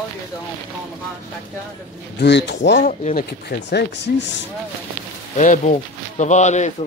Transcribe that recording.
Au lieu d'en prendre un chacun, de venir 2 et 3, il y en a qui prennent 5, 6. Ouais. Eh bon, ça va aller, ça.